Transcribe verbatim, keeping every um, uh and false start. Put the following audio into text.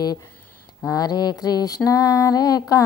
Hare Krishna Hare.